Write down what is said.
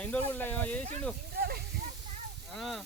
ఇన్ని రోజులు చేసిండు.